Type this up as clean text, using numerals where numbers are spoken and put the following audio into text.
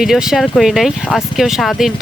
Video share করি নাই। আজকেও সারাদিন।